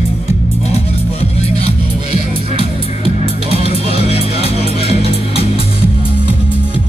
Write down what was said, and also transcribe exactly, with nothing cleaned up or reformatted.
All this world ain't got no ends. All this world ain't got no ends.